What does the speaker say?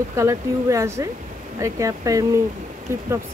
Colour টিউবে আসে, আর এই ক্যাপটা এমনি টিপটপ।